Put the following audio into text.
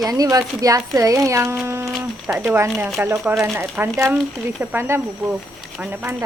Yang ni versi biasa ya, yang tak ada warna. Kalau korang nak pandan, perisa pandan, bubuh warna pandan.